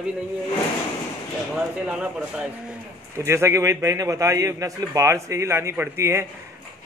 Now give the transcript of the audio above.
भी नहीं है, ये बाहर से लाना पड़ता है इसको। तो जैसा कि वहीद भाई ने बताया, ये नस्ल बाहर से ही लानी पड़ती है।